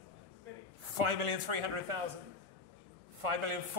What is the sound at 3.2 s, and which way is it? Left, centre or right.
Speech, right.